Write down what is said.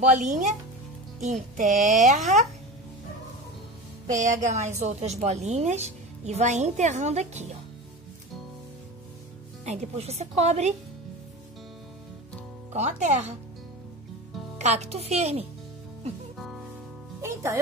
Bolinha, enterra, pega mais outras bolinhas e vai enterrando aqui, ó. Aí depois você cobre com a terra. Cacto firme. Então,